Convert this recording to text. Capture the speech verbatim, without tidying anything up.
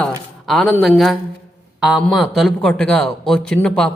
ఆనందంగా ఆ అమ్మ తలుపు కొట్టగా ఓ చిన్న పాప.